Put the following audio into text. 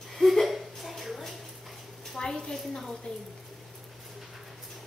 Is that good? Why are you taping the whole thing?